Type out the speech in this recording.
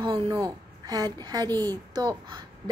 本のハリーと。